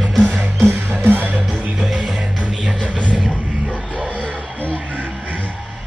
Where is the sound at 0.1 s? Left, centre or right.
Centre.